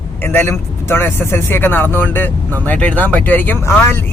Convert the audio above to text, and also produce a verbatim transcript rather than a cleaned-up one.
എന്തായാലും ഇത്തവണ S S L C ഒക്കെ നടന്നുകൊണ്ട് നന്നായിട്ട് എഴുതാൻ പറ്റുമായിരിക്കും. ആ.